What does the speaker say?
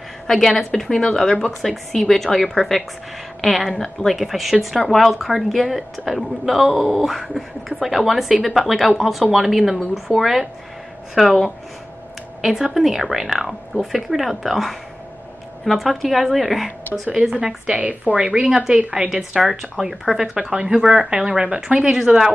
Again, it's between those other books like Sea Witch, All Your Perfects, and like if I should start Wild Card yet, I don't know. Because like I want to save it, but like I also want to be in the mood for it. So it's up in the air right now. We'll figure it out though. And I'll talk to you guys later. So it is the next day for a reading update. I did start All Your Perfects by Colleen Hoover. I only read about 20 pages of that.